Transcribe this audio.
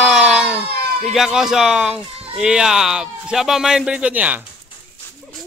3-0. Iya, siapa main berikutnya?